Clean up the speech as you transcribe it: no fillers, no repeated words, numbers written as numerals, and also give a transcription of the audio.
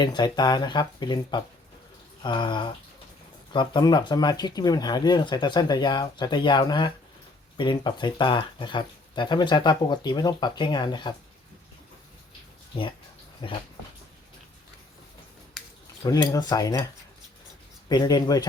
เลนส์สายตานะครับ เป็นเลนส์ปรับ สำหรับสมาชิกที่มีปัญหาเรื่องสายตาสั้นสายตายาวสายตายาวนะฮะ เป็นเลนส์ปรับสายตานะครับ แต่ถ้าเป็นสายตาปกติไม่ต้องปรับใช้งานนะครับ เนี่ยนะครับ ส่วนเลนส์เขาใสนะ เป็นเลนส์เวอร์